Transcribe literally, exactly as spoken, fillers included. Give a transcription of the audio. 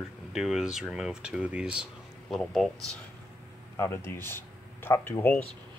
Do is remove two of these little bolts out of these top two holes.